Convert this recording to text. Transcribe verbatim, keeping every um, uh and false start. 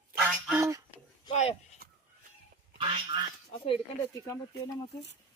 വായോ, ആ സൈഡിൽ കണ്ട് എത്തിക്കാൻ പറ്റുമല്ലോ നമുക്ക്.